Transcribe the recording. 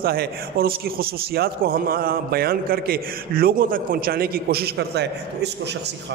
है और उसकी खसूसियात को हम बयान करके लोगों तक पहुंचाने की कोशिश करता है, तो इसको शख्सी।